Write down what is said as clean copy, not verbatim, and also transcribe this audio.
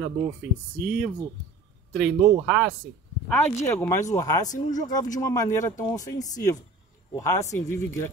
Ofensivo, treinou o Racing. Ah, Diego, mas o Racing não jogava de uma maneira tão ofensiva. O Racing vive